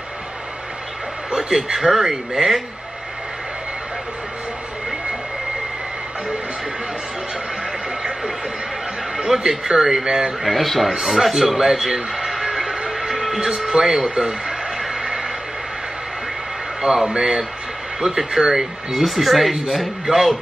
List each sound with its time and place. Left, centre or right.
1.3 s a man's voice: right
9.3 s speech: centre
10.4 s speech: centre
11.1 s speech: centre
12.2 s music: centre
13.7 s speech: right
14.8 s a sound: centre
16.8 s speech: right
18.9 s speech: centre
20.1 s speech: right